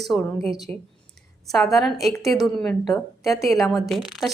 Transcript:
सोडून घ्यायची. साधारण 1 ते 2 मिनटं त्या तेलामध्ये.